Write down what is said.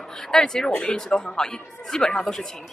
但是其实我们运气都很好，基本上都是晴。